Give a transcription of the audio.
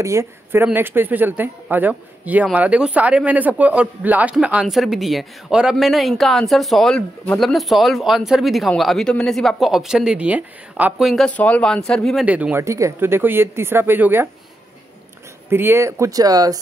करिए। फिर हम नेक्स्ट पेज पे चलते हैं, आ जाओ। ये हमारा देखो सारे मैंने सबको और लास्ट में आंसर भी दिए हैं, और अब मैं ना इनका आंसर सॉल्व मतलब ना सॉल्व आंसर भी दिखाऊंगा। अभी तो मैंने सिर्फ आपको ऑप्शन दे दिए हैं, आपको इनका सॉल्व आंसर भी मैं दे दूंगा, ठीक है। तो देखो ये तीसरा पेज हो गया। फिर ये कुछ